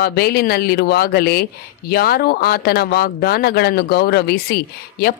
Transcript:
ಬಾಬೆಲಿನಲ್ಲಿರುವಾಗಲೇ ಯಾರು ಆತನ ವಾಗ್ದಾನಗಳನ್ನು ಗೌರವಿಸಿ.